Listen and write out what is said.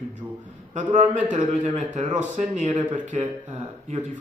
Più giù. Naturalmente le dovete mettere rosse e nere perché io tifo.